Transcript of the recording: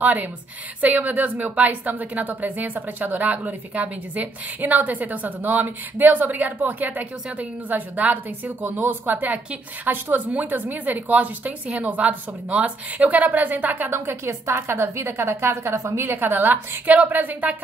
Oremos. Senhor, meu Deus, meu Pai, estamos aqui na tua presença para te adorar, glorificar, bendizer, enaltecer teu santo nome. Deus, obrigado porque até aqui o Senhor tem nos ajudado, tem sido conosco até aqui. As tuas muitas misericórdias têm se renovado sobre nós. Eu quero apresentar cada um que aqui está, cada vida, cada casa, cada família, cada lar. Quero apresentar